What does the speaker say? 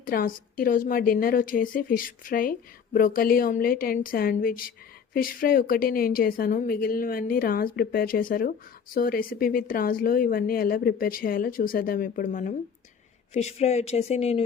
రాజ్. ఈరోజు మా డిన్నర్ వచ్చేసి fish fry, broccoli omelette and sandwich. Fish fry ఒకటి నేను చేశాను, మిగిలినవన్నీ రాజ్ ప్రిపేర్ చేశారు. So recipe with రాజ్లో ఇవన్నీ ఎలా ప్రిపేర్ చేయాలో చూసేద్దాం ఇప్పుడు మనం. ఫిష్ ఫ్రై వచ్చేసి నేను